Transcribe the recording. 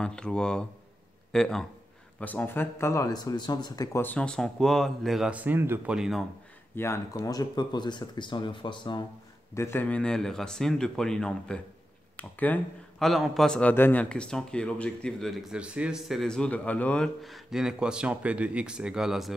3 et 1. Parce qu'en fait, alors les solutions de cette équation sont quoi? Les racines de polynôme. يعني, comment je peux poser cette question d'une façon? Déterminer les racines du polynôme P. Ok? Alors, on passe à la dernière question qui est l'objectif de l'exercice, c'est résoudre alors l'inéquation P de x égale à 0.